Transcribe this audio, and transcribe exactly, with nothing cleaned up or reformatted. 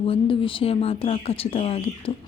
ಒಂದು ವಿಷಯ ಮಾತ್ರ ಖಚಿತವಾಗಿತ್ತು.